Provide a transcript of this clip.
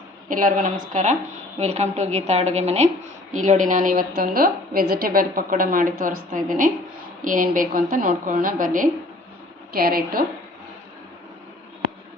ಎಲ್ಲರಿಗೂ ನಮಸ್ಕಾರ. Welcome to Geetha ಅಡುಗೆ ಮನೆ. ಇಲ್ಲಿ ನೋಡಿ, ನಾನು ಇವತ್ತೊಂದು ವೆಜಿಟೇಬಲ್ ಪಕೋಡ ಮಾಡಿ ತೋರಿಸ್ತಾ ಇದ್ದೀನಿ. ಏನೇನು ಬೇಕು ಅಂತ ನೋಡ್ಕೊಳ್ಳೋಣ ಬರ್ರಿ. ಕ್ಯಾರೆಟು.